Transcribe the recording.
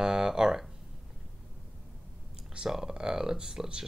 All right. So let's just